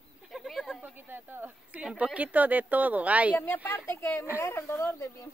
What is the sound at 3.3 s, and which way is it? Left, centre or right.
Speech, left.